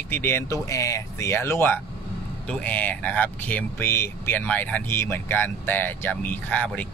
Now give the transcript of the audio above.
อุบิเหตุตู้แอร์เสียรั่ว ตู้แอร์นะครับเคลมฟรีเปลี่ยนใหม่ทันทีเหมือนกัน แต่จะมีค่าบริ